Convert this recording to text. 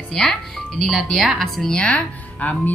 Ya, inilah dia hasilnya.